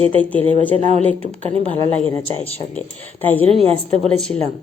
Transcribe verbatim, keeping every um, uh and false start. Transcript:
তাই তেলে ভাজা না হলে একটুখানি ভালো লাগে না চায়ের সঙ্গে, তাই জন্য নিয়ে আসতে বলেছিলাম।